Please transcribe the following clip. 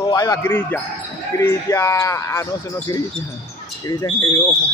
Ahí va Cristian. Cristian, ah, no, ese no es Cristian. Cristian quedó.